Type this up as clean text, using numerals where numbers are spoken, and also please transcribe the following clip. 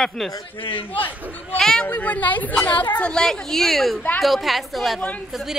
And we were nice enough to let you go past 11 because we